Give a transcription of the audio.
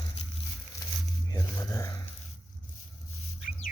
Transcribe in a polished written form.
Bu yer mana.